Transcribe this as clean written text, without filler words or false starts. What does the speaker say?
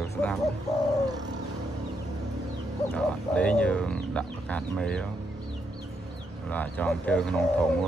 ស្ដាប់ដល់អត់លេងយើងដាក់ប្រកាសមេឡាចងជើងក្នុងធុង។